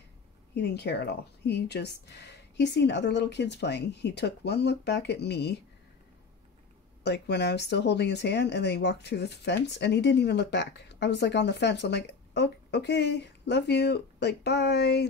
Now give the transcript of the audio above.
He didn't care at all. He's seen other little kids playing. He took one look back at me, like when I was still holding his hand, and then he walked through the fence, and he didn't even look back. I was like on the fence. I'm like, oh, okay, love you, like, bye.